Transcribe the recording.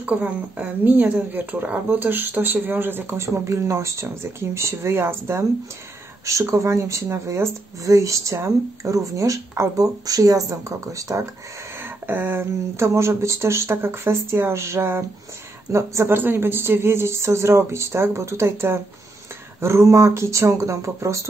Szybko Wam minie ten wieczór, albo też to się wiąże z jakąś mobilnością, z jakimś wyjazdem, szykowaniem się na wyjazd, wyjściem również, albo przyjazdem kogoś, tak? To może być też taka kwestia, że no, za bardzo nie będziecie wiedzieć, co zrobić, tak? Bo tutaj te rumaki ciągną po prostu.